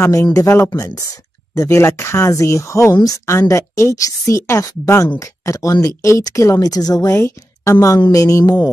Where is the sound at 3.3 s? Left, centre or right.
Left.